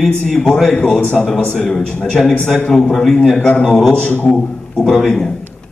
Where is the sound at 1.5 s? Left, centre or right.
Centre.